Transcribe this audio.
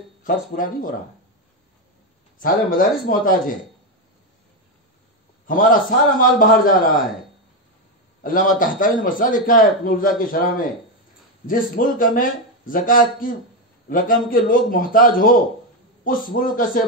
खर्च पूरा नहीं हो रहा है, सारे मदारिस मोहताज हैं, हमारा सारा माल बाहर जा रहा है। अल्लामा तहतावी ने मसला लिखा है नूरजा की शरह में, जिस मुल्क में ज़कात की रकम के लोग मोहताज हो उस मुल्क से।